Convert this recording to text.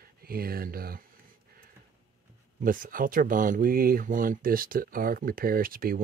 And with Ultrabond, we want this to our repairs to be